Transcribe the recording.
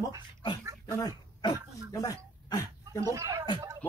1, 102, 103, 104.